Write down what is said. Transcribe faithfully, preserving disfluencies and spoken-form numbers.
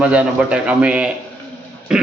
મજાના બટાકા અમે.